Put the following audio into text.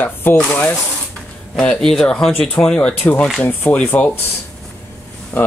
At full blast at either 120 or 240 volts.